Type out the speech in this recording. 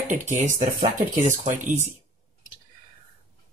Reflected case is quite easy.